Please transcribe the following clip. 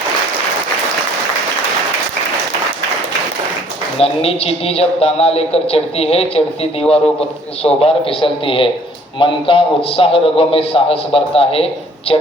नन्ही चींटी जब दाना लेकर चढ़ती है, चढ़ती दीवारों पर 100 बार फिसलती है. मन का उत्साह रगों में साहस भरता है.